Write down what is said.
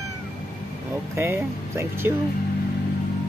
Okay, thank you.